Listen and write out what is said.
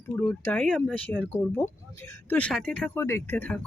পুরোটাই আমরা শেয়ার করব। তো সাথে থাকো, দেখতে থাকো।